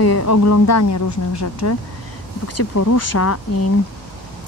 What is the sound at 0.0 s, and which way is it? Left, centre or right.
Speech, left.